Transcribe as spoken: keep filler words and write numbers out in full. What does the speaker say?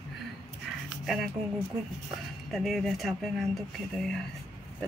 Karena aku gugup tadi, udah capek ngantuk gitu ya.